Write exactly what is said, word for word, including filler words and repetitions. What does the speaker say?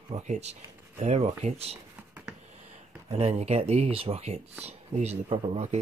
Rockets, air rockets, and then you get these rockets. These are the proper rockets.